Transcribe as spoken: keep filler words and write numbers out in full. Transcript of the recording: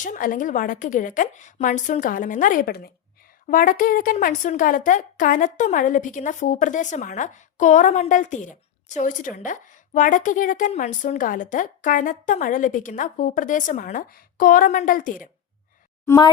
അല്ലെങ്കിൽ വടക്ക് കിഴക്കൻ മൺസൂൺ കാലം എന്നറിയപ്പെടുന്നത്. വടക്ക് കിഴക്കൻ മൺസൂൺ കാലത്ത് കനത്ത മഴ ലഭിക്കുന്ന ഭൂപ്രദേശമാണ് കോറമണ്ഡൽ തീരം. ചോദിച്ചിട്ടുണ്ട്, വടക്ക് കിഴക്കൻ മൺസൂൺ കാലത്ത് കനത്ത മഴ ലഭിക്കുന്ന ഭൂപ്രദേശമാണ് കോറമണ്ഡൽ തീരം. മഴ.